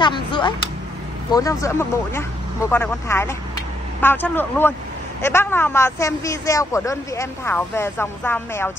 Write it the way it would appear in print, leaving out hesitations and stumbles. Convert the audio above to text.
450 một bộ nhá. Một con này con Thái này, bao chất lượng luôn. Để bác nào mà xem video của đơn vị em Thảo về dòng dao mèo.